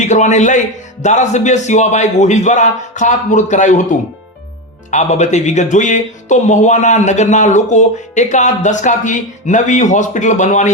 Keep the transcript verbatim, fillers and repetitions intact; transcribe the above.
કરવાને લઈ ધારાસભ્ય શિવાભાઈ ગોહિલ દ્વારા ખાતમુહૂર્ત કરાયું હતું. આ બાબતે વિગત જોઈએ તો મહુવાના નગરના લોકો એકાદ દશકાથી નવી હોસ્પિટલ બનવાની.